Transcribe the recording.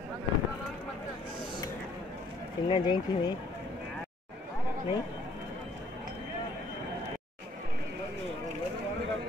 सिंगा जैन की हुई नहीं।